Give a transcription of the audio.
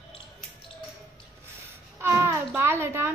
बाल हटाओ।